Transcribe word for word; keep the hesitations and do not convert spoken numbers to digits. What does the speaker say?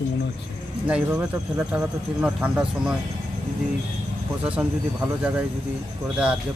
মনে হচ্ছে? না, এভাবে তো ফেলে থাকা তো ঠিক না। ঠান্ডার সময় যদি প্রশাসন যদি ভালো জায়গায় যদি করে দেয় আর যে।